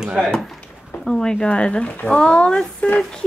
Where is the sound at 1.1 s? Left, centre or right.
Centre.